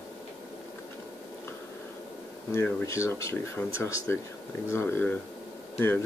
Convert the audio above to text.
Yeah, which is absolutely fantastic. Exactly. Yeah,